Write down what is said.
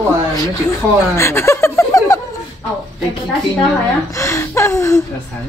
Nó chỉ kho à. Cái khi.